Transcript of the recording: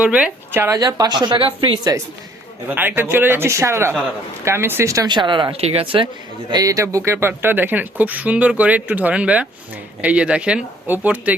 পড়বে 4500 টাকা, free size. আরেকটা চলে যাচ্ছে সারারা, কামিজ সিস্টেম সারারা, ঠিক আছে। এই এটা বুকের পাটটা দেখেন, খুব সুন্দর করে একটু ধরেন ভাইয়া। এই যে দেখেন উপর থেকে।